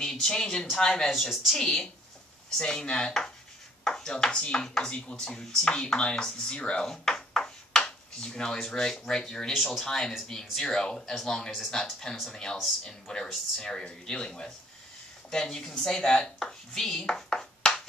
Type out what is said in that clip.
The change in time as just t, saying that delta t is equal to t minus 0, because you can always write your initial time as being 0, as long as it's not dependent on something else in whatever scenario you're dealing with. Then you can say that v